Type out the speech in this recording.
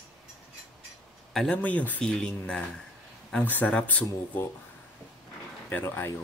Alam mo yung feeling na ang sarap sumuko, pero ayaw.